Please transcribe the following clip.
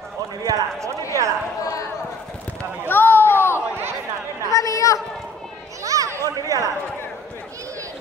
Onni vielä, Onni vielä. Joo! Mennään, mennään. Hyvä Mio! Onni vielä.